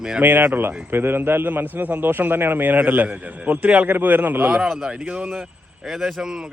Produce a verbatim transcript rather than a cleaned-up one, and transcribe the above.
മെയിനായിട്ടുള്ള. അപ്പൊ ഇത് എന്തായാലും മനസ്സിന് സന്തോഷം തന്നെയാണ് മെയിനായിട്ടല്ലേ? ഒത്തിരി ആൾക്കാർ ഇപ്പോൾ വരുന്നുണ്ടല്ലോ അല്ലേ? ധാരാളം ധാരാളം. എനിക്ക് തോന്നുന്നു ഏകദേശം.